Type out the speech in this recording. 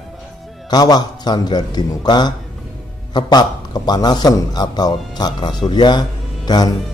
Kawah Candradimuka, Repat Kepanasan atau Cakra Surya, dan